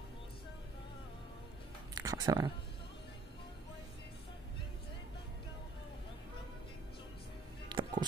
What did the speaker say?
卡下来。